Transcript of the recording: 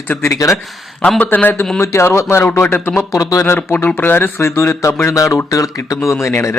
തിരിച്ചെത്തിയിരിക്കുകയാണ്. 58,364 വോട്ടുമായിട്ട് എത്തുമ്പോൾ പുറത്തു വരുന്ന റിപ്പോർട്ടുകൾ പ്രകാരം ശ്രീതുവിന് തമിഴ്നാട് വോട്ടുകൾ കിട്ടുന്നുവെന്ന് തന്നെയാണ്.